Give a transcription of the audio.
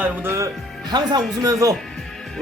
여러분들 항상 웃으면서.